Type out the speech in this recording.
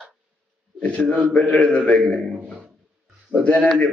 It's a little bitter in the beginning. But then as you